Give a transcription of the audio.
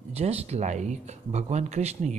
Just like Bhagwan Krishna.